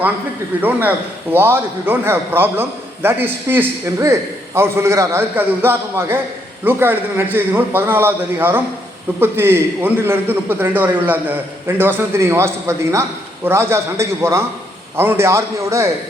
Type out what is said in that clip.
Conflict, if you don't have war, if you don't have problem, that is peace என்று அவர் சொல்லுகிறார். அதற்கு அது உதாரணமாக லூக்கா எழுதின நற்செய்தி நூல் 14வது அதிகாரம் 31இலிருந்து 32 வரை உள்ள அந்த ரெண்டு வசனத்தை நீங்கள் வாசித்து பார்த்தீங்கன்னா, ஒரு ராஜா சண்டைக்கு போகிறான். அவனுடைய ஆர்மியோட.